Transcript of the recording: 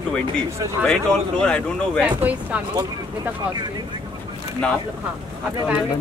20 went on floor, I don't know when. Franco is coming with a costume. Now? हाँ, आप लोग।